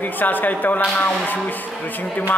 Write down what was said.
Sahs kei doula nan usuhs, ritingdi.